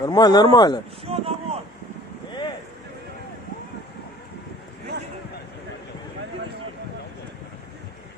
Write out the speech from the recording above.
Нормально, нормально.